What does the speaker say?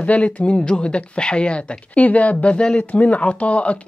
بذلت من جهدك في حياتك، إذا بذلت من عطائك.